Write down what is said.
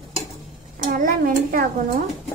நல்லா மெல்ட் ஆகணும்.